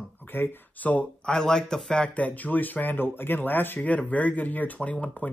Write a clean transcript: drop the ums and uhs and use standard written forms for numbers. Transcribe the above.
Okay, so I like the fact that Julius Randle, again, last year he had a very good year, 21.9